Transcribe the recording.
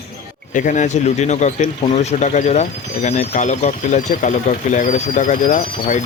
এখানে আছে lutino cocktail 1500 টাকা জোড়া। এখানে কালো ককটেল আছে, কালো ককটেল 1100 টাকা জোড়া। হোয়াইট।